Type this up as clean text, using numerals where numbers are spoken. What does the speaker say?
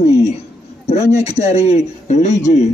Pro některý lidi.